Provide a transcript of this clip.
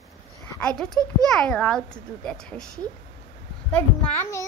I don't think we are allowed to do that, Harshit. But ma'am,